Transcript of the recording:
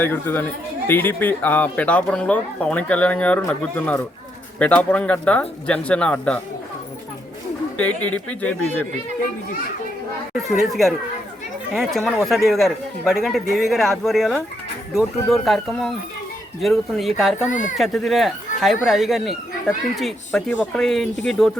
ఎగురుతుందని TDP పిఠాపురంలో పవన్ కళ్యాణ్ గారు నగ్గుతున్నారు. పిఠాపురం గడ్డ జనసేన అడ్డ. జై టీడీపీ, జై బీజేపీ. సురేష్ గారు, చిమ్మన ఉషాదేవి గారు, బడిగంటి దేవి గారి ఆధ్వర్యంలో door to door కార్యక్రమం జరుగుతుంది. ఈ కార్యక్రమం ముఖ్య అతిథులే హైపర్ అధికారిని తప్పించి ప్రతి ఒక్కరి ఇంటికి డోర్ టు